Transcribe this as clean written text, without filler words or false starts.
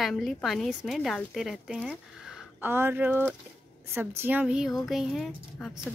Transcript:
Timely पानी इसमें डालते रहते हैं। और सब्जियां भी हो गई हैं, आप सब।